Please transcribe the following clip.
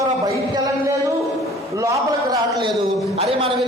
బయటికి వెళ్ళట్లేదు, లోపలికి రావట్లేదు. అరే మనం.